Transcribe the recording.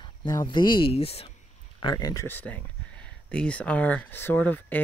Now these are interesting. These are sort of